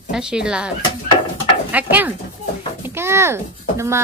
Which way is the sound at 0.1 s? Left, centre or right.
Centre.